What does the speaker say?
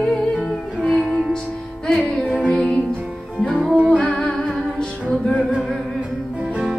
There ain't no ash will burn.